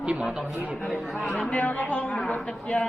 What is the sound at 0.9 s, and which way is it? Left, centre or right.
Speech, centre.